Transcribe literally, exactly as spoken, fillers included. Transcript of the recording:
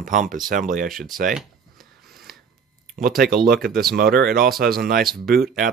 Pump assembly, I should say. We'll take a look at this motor. It also has a nice boot at